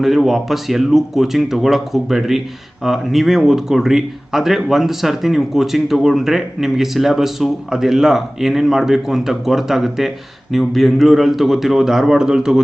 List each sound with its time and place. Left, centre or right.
0.0 s speech: centre